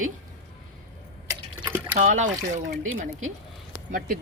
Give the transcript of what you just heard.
చాలా ఉపయోగం అండి మనకి మట్టి.